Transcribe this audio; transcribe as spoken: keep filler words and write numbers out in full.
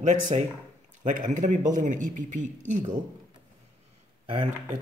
Let's say, like, I'm gonna be building an E P P Eagle, and it